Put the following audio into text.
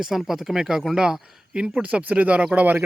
కిసాన్ పథకమే కాకుండా input subsidy ద్వారా కూడా వారికి.